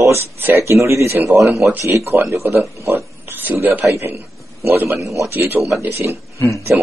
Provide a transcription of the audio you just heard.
我成日見到呢啲情況咧，我自己個人就覺得我少啲批評，我就問我自己做乜嘢先，即係。